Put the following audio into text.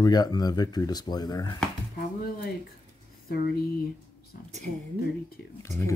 We got in the victory display there? Probably like 30 something. 10? 32. I think.